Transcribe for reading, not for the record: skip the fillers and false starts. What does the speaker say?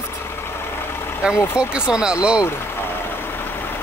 And we'll focus on that load.